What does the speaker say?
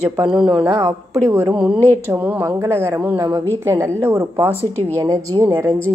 பண்ணணுன்னா அப்படி ஒரு முன்னேற்றமும் மங்களகரமும் நம்ம வீட்டில் நல்ல ஒரு பாசிட்டிவ் எனர்ஜியும் நிறைஞ்சு.